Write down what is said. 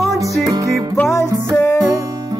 Кончики пальцев.